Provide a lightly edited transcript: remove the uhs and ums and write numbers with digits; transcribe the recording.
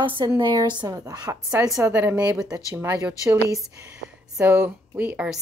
In there, some of the hot salsa that I made with the chimayo chilies. So we are